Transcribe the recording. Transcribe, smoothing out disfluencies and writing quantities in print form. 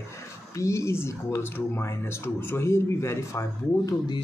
P is equals to minus 2. So here we verify both of these.